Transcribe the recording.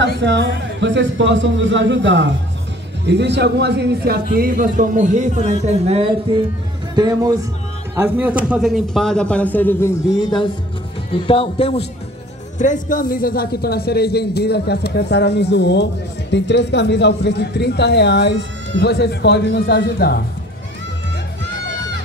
Vocês possam nos ajudar. Existem algumas iniciativas, como rifa na internet, temos, as minhas estão fazendo empada para serem vendidas. Então, temos três camisas aqui para serem vendidas, que a secretária nos doou. Tem três camisas ao preço de R$ 30 e vocês podem nos ajudar.